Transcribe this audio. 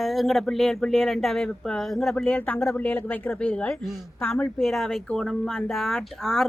எங்கட பிள்ளைகள் பிள்ளைகள்ன்றாவே இப்போ எங்கட பிள்ளைகள் தங்கட பிள்ளைகளுக்கு வைக்கிற பேர்கள் தமிழ் பேராக வைக்கணும். அந்த ஆர்.